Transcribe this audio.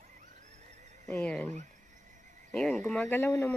Ayan. Ayun, gumagalaw naman.